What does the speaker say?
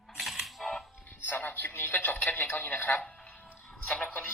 สำหรับคลิปนี้ก็จบแค่เพียงเท่านี้นะครับ สำหรับคนที่